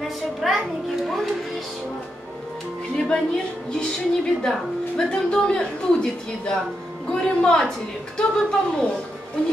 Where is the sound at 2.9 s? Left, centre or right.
Centre.